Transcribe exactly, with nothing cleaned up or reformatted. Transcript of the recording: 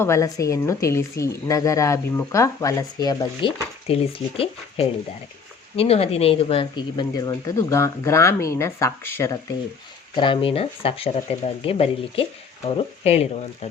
ವಲಸೆಯನ್ನು ತಿಳಿಸಿ. ನಗರಾಭಿಮುಖ ವಲಸೆಯ ಬಗ್ಗೆ ತಿಳಿಸಲಿಕ್ಕೆ ಹೇಳಿದ್ದಾರೆ. ಇನ್ನು ಹದಿನೈದು ಮಾರ್ಕಿಗೆ ಬಂದಿರುವಂಥದ್ದು ಗಾ ಗ್ರಾಮೀಣ ಸಾಕ್ಷರತೆ. ಗ್ರಾಮೀಣ ಸಾಕ್ಷರತೆ ಬಗ್ಗೆ ಬರೀಲಿಕ್ಕೆ ಅವರು ಹೇಳಿರುವಂಥದ್ದು.